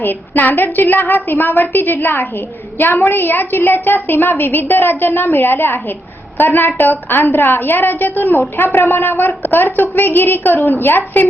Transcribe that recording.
आहेत. नांदेड जिल्हा हा सीमावर्ती जिल्हा आहे. यामुळे या जिल्ह्याच्या सीमा विविध राज्यांना मिळाल्या आहेत. कर्नाटक, आंध्रा या राज्यातून मोठ्या प्रमाणावर कर चुकवेगिरी करून याच.